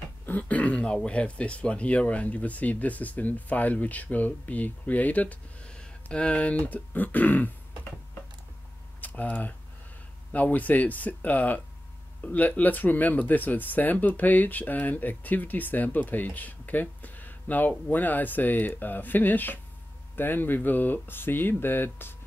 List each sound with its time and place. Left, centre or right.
0.3 s speech: centre
9.0 s speech: centre